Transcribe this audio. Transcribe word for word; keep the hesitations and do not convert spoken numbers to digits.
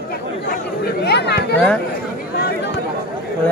হ্যাঁ।